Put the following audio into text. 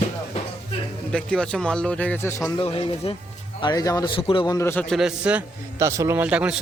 দেখতে পাচ্ছ মাল লোড হয়ে গেছে, সন্দেহ হয়ে গেছে। আর এই যে আমাদের শুকুরে বন্ধুরা সব চলে এসেছে। তার 16 মালটা এখন।